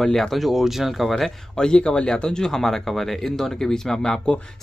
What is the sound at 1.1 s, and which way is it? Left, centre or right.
Speech, centre.